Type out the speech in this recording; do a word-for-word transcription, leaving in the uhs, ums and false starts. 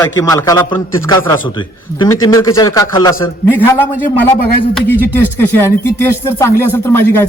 की मालकाला पण तितकाच त्रास होतोय. तुम्ही ते मिल्क चार्जर का खाल्ला असेल? मी खाला म्हणजे मला बघायचं होतं की जी टेस्ट कशी आहे आणि ती टेस्ट जर चांगली असेल तर माझी गाय.